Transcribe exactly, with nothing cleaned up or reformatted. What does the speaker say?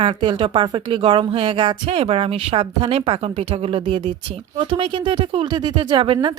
আর তেলটা পারফেক্টলি গরম হয়ে গেছে। এবার আমি সাবধানে পাকন পিঠাগুলো দিয়ে দিচ্ছি। প্রথমে কিন্তু এটাকে উল্টে দিতে যাবেন না।